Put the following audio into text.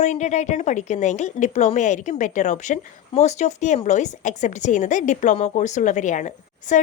Oriented ആയിട്ടാണ് പഠിക്കുന്നതെങ്കിൽ diploma ആയിരിക്കും better option. Most of the employees accept ചെയ്യുന്നത് ഡിപ്ലോമ കോഴ്സ് ഉള്ളവരെയാണ്.